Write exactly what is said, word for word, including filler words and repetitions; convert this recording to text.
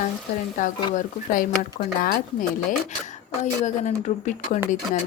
Transparent ಆಗೋವರೆಗೂ fry ಮಾಡ್ಕೊಂಡಾದಮೇಲೆ ಇವಾಗ ನಾನು ರುಬ್ಬಿಟ್ಕೊಂಡಿದ್ನಲ್ಲ.